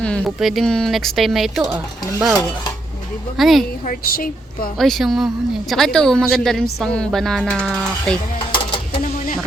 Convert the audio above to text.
Pwedeng next time na ito ah. Halimbawa. Oh, di ba Ano eh? May heart shape pa. Oy, siya nga. Ano yun. Tsaka ito, oh, maganda rin pang banana cake. Banana cake. Ito na muna.